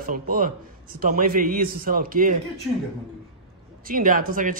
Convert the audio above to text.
Falando, pô, se tua mãe vê isso, sei lá o quê. O que é Tinder, Matheus? Tinder, ah, tu sabe o que é